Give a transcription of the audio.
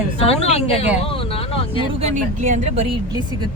Sounding. Murugan idli ಅಂದ್ರೆ ಬರೀ ಇಡ್ಲಿ ಸಿಗುತ್ತೆ.